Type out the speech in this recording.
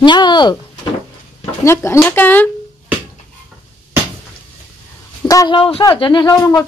Nhớ nhớ nhớ cá cá lâu sao cho nên lâu không có.